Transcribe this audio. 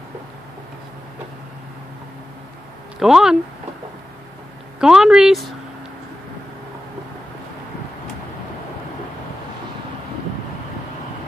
Go on. Go on, Reese.